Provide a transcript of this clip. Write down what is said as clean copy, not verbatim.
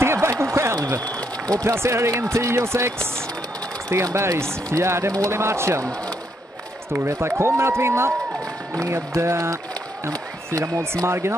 Stenberg går själv och placerar in 10-6. Stenbergs fjärde mål i matchen. Storvreta kommer att vinna med en fyramålsmarginal.